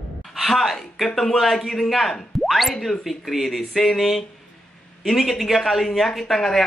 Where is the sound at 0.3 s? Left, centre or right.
Centre.